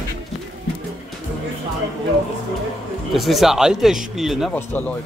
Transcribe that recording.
Das ist ein altes Spiel, ne, was da läuft.